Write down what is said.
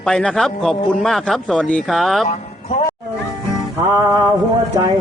ไปนะครับ ขอบคุณมากครับ สวัสดีครับ พาหัวใจ